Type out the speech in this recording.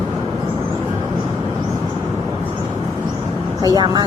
พญาไม้